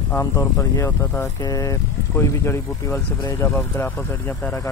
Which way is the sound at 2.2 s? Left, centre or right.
Left.